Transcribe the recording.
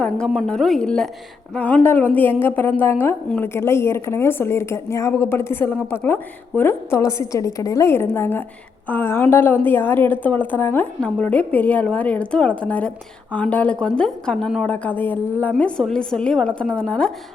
ரங்கமன்னரும் இல்லை. ஆண்டாள் வந்து எங்கே பிறந்தாங்க? உங்களுக்கு எல்லாம் ஏற்கனவே சொல்லியிருக்கேன், ஞாபகப்படுத்தி சொல்லுங்கள் பார்க்கலாம். ஒரு துளசி செடிக்கடையில் இருந்தாங்க. ஆண்டாளை வந்து யார் எடுத்து வளர்த்துனாங்க? நம்மளுடைய பெரியாழ்வார் எடுத்து வளர்த்துனாரு. ஆண்டாளுக்கு வந்து கண்ணனோட கதை எல்லாமே சொல்லி சொல்லி வளர்த்துனதுனால.